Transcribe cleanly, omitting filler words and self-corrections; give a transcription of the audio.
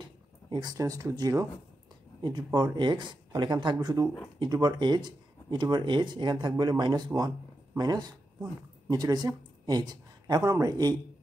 X tends to 0 e to power x, তাহলে এখানে থাকবে শুধু e to power h, e to power h, এখানে থাকবে হলো -1, -1, নিচে রয়েছে এইচ। এখন আমরা এই